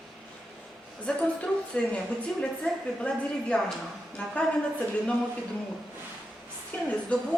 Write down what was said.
За конструкціями будівля церкви була дерев'яна на кам'яно-цегляному підмурку. Стіни з дубового.